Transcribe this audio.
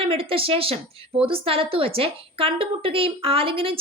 എടുത്ത ശേഷം പൊതുസ്ഥലത്തു വച്ച് കണ്ടുമുട്ടുകയും ആലിംഗനം.